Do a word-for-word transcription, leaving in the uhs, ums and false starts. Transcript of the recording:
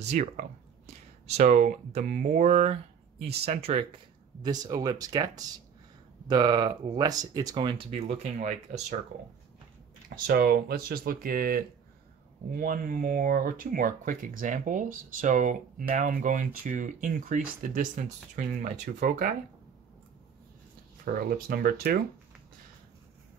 Zero. So the more eccentric this ellipse gets, the less it's going to be looking like a circle. So let's just look at one more or two more quick examples. So now I'm going to increase the distance between my two foci for ellipse number two.